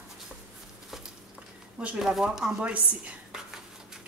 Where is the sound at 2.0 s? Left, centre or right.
Centre.